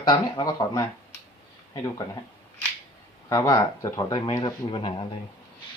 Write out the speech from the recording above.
ตามเนี้ยเราก็ถอดมา ให้ดูก่อนนะฮะ ครับว่าจะถอดได้ไหมแล้วมีปัญหาอะไร